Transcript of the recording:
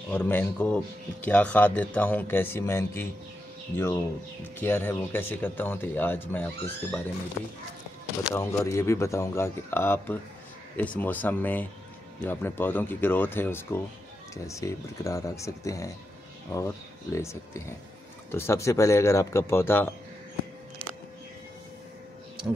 और मैं इनको क्या खाद देता हूँ, कैसी मैं इनकी जो केयर है वो कैसे करता हूँ, तो आज मैं आपको इसके बारे में भी बताऊँगा और ये भी बताऊँगा कि आप इस मौसम में जो अपने पौधों की ग्रोथ है उसको कैसे बरकरार रख सकते हैं और ले सकते हैं। तो सबसे पहले अगर आपका पौधा